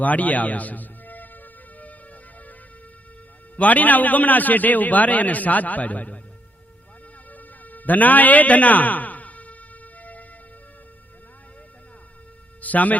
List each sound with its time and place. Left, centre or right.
0.0 s speech: left
3.6 s a man's voice: left
7.3 s music: left
12.6 s speech: left